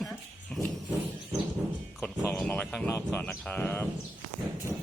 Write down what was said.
ขนของออกมาไว้ข้างนอกก่อนนะครับ